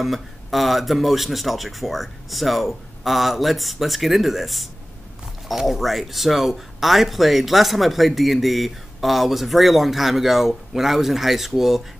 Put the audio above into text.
The most nostalgic for. So let's get into this. All right. So last time I played D&D was a very long time ago when I was in high school.